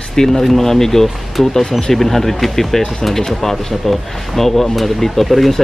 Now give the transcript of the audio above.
Steel na rin mga amigo, 2,750 pesos na itong sapatos na to. Makukuha mo na to dito. Pero yung sa